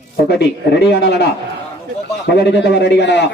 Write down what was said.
1 రెడీగా ఉండాలన్నా. మొదటి జత రెడీగా ఉండాలా.